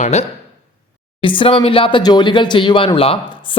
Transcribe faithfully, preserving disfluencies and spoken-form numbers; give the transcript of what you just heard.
ആണ്. വിശ്രമമില്ലാത്ത ജോലികൾ ചെയ്യുവാനുള്ള.